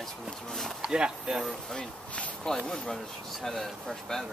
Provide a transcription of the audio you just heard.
Nice when it's running. Yeah. Or, I mean, probably would run if you just had a fresh battery.